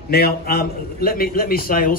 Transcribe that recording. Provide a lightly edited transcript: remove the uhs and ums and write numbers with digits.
Now, let me say also.